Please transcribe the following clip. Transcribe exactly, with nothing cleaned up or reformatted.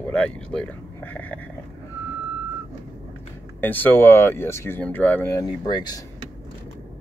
What I use later. And so, uh, yeah, excuse me, I'm driving and I need brakes.